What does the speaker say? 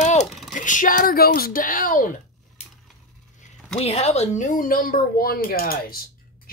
Out! Shatter goes down! We have a new number one, guys.